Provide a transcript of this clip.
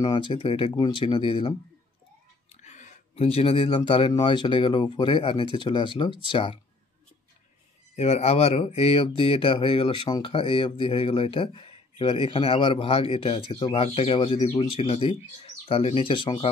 আছে, তো এটা গুণ চিহ্ন দিয়ে দিলাম, গুণ চিহ্ন দিয়ে দিলাম, তাহলে 9 চলে গেল উপরে আর নিচে চলে আসলো 4। এবার আবারও এই অবধি এটা হয়ে গেল সংখ্যা, এই অবধি হয়ে গেল এটা। এবার এখানে আবার ভাগ এটা আছে, তো ভাগটাকে আবার যদি গুণ চিহ্ন দিই তাহলে নিচের সংখ্যা।